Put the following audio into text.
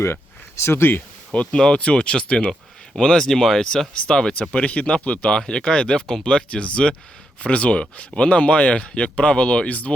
Сюди, от на оцю от частину, вона знімається, ставиться перехідна плита, яка йде в комплекті з фрезою. Вона має, як правило, із двох.